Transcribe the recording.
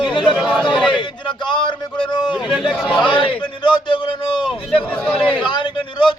తొలగించిన కార్మికులను, స్థానిక నిరుద్యోగులను, స్థానిక నిరుద్యోగులను.